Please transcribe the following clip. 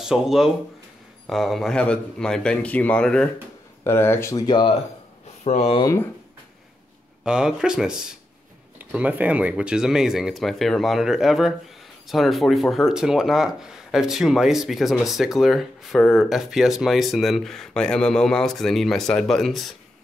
Solo. I have my BenQ monitor that I actually got from Christmas from my family, which is amazing. It's my favorite monitor ever. It's 144 hertz and whatnot. I have two mice because I'm a stickler for FPS mice, and then my MMO mouse because I need my side buttons.